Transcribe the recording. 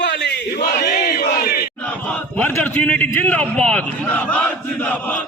Workers unity Zindabad.